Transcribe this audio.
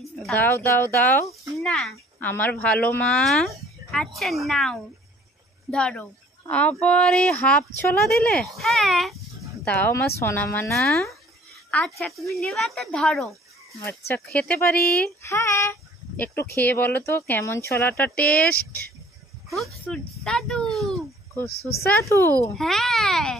দাও দাও দাও। না। আমার ভালো মা। আচ্ছা নাও, ধরো। আবার এই হাফ ছোলা দিলে? হ্যাঁ। দাও মা সোনা মানা। আচ্ছা তুমি নেবা তো ধরো। আচ্ছা খেতে পারি? হ্যাঁ। একটু খেয়ে বলো তো কেমন ছোলাটা টেস্ট? খুব সুস্বাদু। খুব সুস্বাদু? হ্যাঁ।